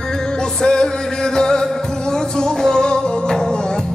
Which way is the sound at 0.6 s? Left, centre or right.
Centre.